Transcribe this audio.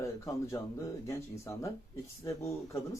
Kanlı canlı genç insanlar. İkisi de bu kadını